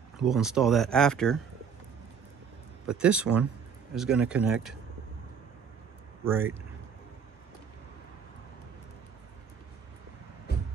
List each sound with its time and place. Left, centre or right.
0.2 s speech: centre
2.9 s speech: centre
6.2 s speech: centre